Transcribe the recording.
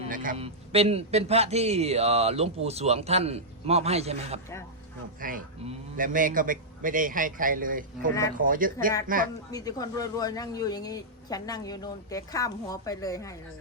นะครับ เป็นพระที่หลวงปู่สวงท่านมอบให้ใช่ไหมครับ จ้ะ มอบให้ และแม่ก็ไม่ได้ให้ใครเลย คนมาขอเยอะแยะ ขนาด มาก คนมีแต่คนรวยๆนั่งอยู่อย่างนี้ ฉันนั่งอยู่โน่นแกข้ามหัวไปเลยให้เลย